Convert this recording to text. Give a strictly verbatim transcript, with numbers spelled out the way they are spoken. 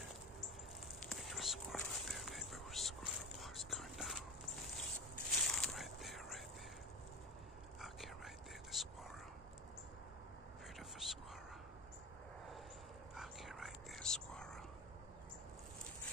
Beautiful squirrel there, neighborhood squirrel box going down. Oh, right there, right there. Okay, right there, the squirrel. Beautiful squirrel. Okay, right there, squirrel.